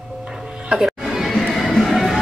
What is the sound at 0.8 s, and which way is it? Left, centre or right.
Music, centre.